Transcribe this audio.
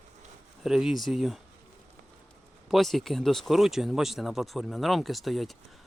Ревізію пасіки доскорочую. Бачите, на платформі рамки стоять.